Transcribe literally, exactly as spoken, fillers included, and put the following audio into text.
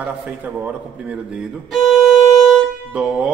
Para frente agora com o primeiro dedo. Dó.